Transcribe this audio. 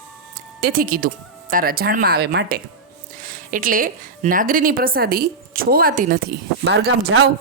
તેથી કીધું તારા જાણમાં આવે માટે. એટલે નાગરીની પ્રસાદી છોવાતી નથી. બહારગામ જાઓ.